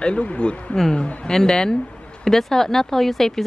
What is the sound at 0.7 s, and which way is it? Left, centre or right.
Speech, centre.